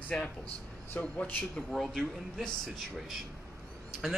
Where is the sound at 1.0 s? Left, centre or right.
Left.